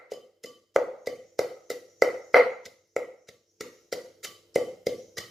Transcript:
(no speech)